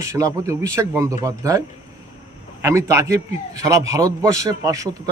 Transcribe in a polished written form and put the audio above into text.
সেনাপতি অভিষেক বন্দ্যোপাধ্যায়, আমি তাকে সারা ভারতবর্ষে 543।